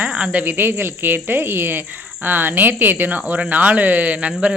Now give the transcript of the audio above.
அந்த விதைகள் கேட்டு நேற்றைய தினம் ஒரு 4 நண்பர்கள்.